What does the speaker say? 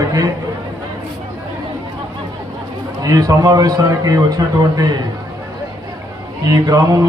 ఈ సమావేశానికి వచ్చినటువంటి ఈ గ్రామంలో.